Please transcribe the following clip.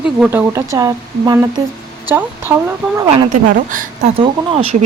যদি গোটা গোটা চাট বানাতে চাও তাহলেও তোমরা বানাতে পারো, তাতেও কোনো অসুবিধা।